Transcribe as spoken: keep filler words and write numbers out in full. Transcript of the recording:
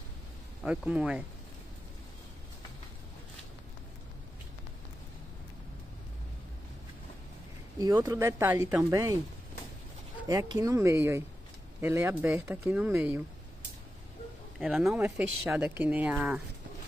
Olha como é. E outro detalhe também é aqui no meio, aí. Ela é aberta aqui no meio. Ela não é fechada que nem a...